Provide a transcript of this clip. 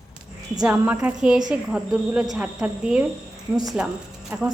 জাম মাখা খেয়ে এসে ঘরদোরগুলো ঝাড় ঠাড় দিয়ে মুছলাম। এখন।